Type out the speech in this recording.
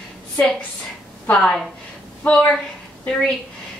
6, 5, 4, 3,